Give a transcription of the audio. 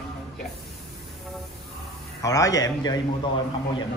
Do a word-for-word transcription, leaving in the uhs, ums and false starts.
Hồi đó giờ em chơi mô tô em không bao giờ mua.